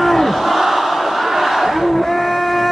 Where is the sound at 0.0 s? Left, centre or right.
Centre.